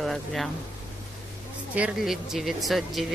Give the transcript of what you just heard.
Килограмм. Стерлядь 990.